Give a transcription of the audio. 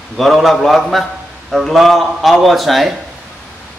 गरौँला भ्लगमा। ल अब चाहिँ।